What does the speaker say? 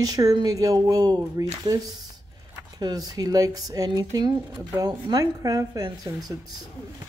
Sure Miguel will read this because he likes anything about Minecraft, and since it's